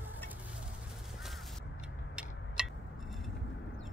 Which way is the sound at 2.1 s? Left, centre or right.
Centre.